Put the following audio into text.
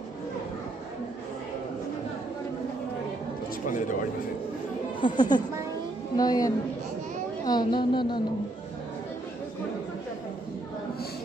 タッチパネルではありません。 No yan. Oh, no.